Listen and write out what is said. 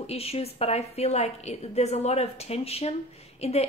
issues, but I feel like there's a lot of tension in their